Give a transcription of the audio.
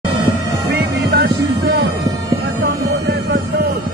ביבי בשלטון, רצון רודף רצון.